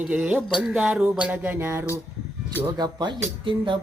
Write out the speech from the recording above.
Bandaru ಬಳಗನಾರು Jogappa ಎತ್ತಿಂದ.